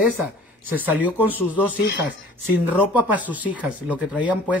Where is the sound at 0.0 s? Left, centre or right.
Centre.